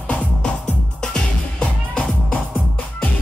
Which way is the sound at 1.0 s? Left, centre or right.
Centre.